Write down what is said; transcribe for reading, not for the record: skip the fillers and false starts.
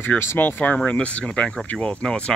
If you're a small farmer and this is going to bankrupt you, well, no, it's not.